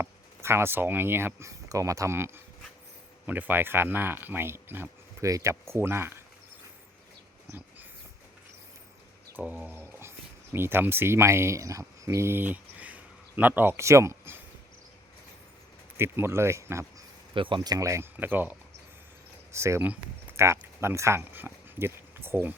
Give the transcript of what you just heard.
ข้างละสองอย่างเงี้ยครับ ก็มาทำ modify คานหน้าใหม่นะครับ เพื่อจับคู่หน้า นะครับ ก็ มีทำสีใหม่นะครับ มี น็อตออกเชื่อม ติดหมดเลยนะครับ เพื่อความแข็งแรงแล้วก็ เสริมกาดด้านข้างครับยึดโครง